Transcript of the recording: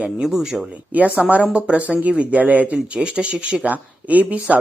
यांनी भूषवले. या समारंभ प्रसंगी विद्यालयातील ज्येष्ठ शिक्षिका AB.